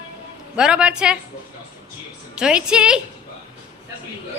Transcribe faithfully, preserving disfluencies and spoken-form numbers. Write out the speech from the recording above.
બરોબર છે? જોઈ છી.